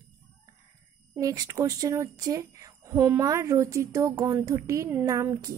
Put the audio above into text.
Next question হচ্ছে Homer রচিত গ্রন্থটির নাম কি?